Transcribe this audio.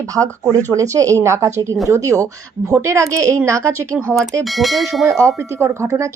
ভাগ করে চলেছে এই নাকা চেকিং। যদিও ভোটের আগে এই নাকা চেকিং হওয়াতে ভোটের সময় অপ্রীতিকর ঘটনা।